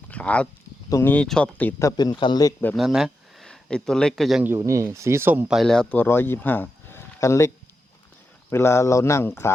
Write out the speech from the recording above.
ขาตรงนี้ชอบติดถ้าเป็นคันเล็กแบบนั้นนะ ไอตัวเล็กก็ยังอยู่นี่ สีส้มไปแล้วตัว125คันเล็ก เวลาเรานั่งขา